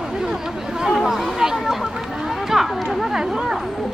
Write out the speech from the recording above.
这儿。